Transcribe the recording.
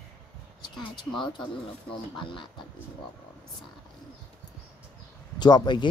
ឆ្កែឆ្មោជាប់នៅលើភ្នំបានមួយអាទិត្យងាប់ងាប់សាយ ជាប់អីគេ?